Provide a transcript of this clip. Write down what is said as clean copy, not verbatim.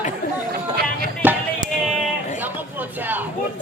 என்கிட்ட இல்லையே. எங்க போச்சா?